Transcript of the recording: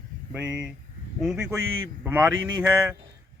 بھئی اوں وی کوئی بیماری نہیں ہے۔